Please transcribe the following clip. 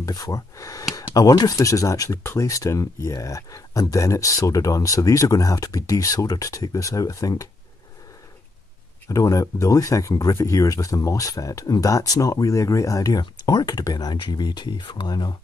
Before. I wonder if this is actually placed in, yeah, and then it's soldered on. So these are going to have to be desoldered to take this out, I think. I don't want to, the only thing I can grip it here is with the MOSFET, and that's not really a great idea. Or it could have been IGBT, for all I know.